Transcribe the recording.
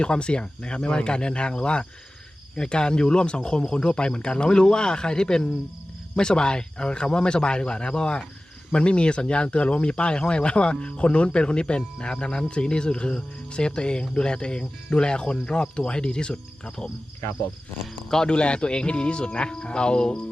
ความเสี่ยงนะครับ ไม่ว่าการเดินทางหรือว่า ในการอยู่ร่วมสังคมคนทั่วไปเหมือนกัน เราไม่รู้ว่าใครที่เป็น ไม่สบายเอาคำว่าไม่สบายดีกว่านะครับเพราะว่ามันไม่มีสัญญาณเตือนหรือว่ามีป้ายห้อยไว้ว่าคนนู้นเป็นคนนี้เป็นนะครับ ดังนั้นสิ่งที่ดีที่สุดคือ save ตัวเอง ดูแลตัวเอง ดูแลคนรอบตัวให้ดีที่สุดครับผม ครับผม ก็ดูแลตัวเองให้ดีที่สุดนะ ครับ เรา